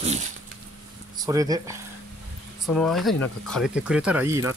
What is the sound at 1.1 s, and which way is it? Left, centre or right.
Speech, centre.